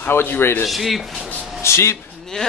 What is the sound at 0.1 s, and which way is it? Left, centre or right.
Speech, left.